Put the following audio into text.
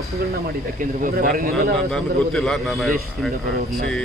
ಯಾಕೆಂದ್ರೆ ನನಗೆ ಗೊತ್ತಿಲ್ಲ. ನಾನು ವಿದೇಶದಿಂದ ಬರೋರ್ನ. ಸಿ.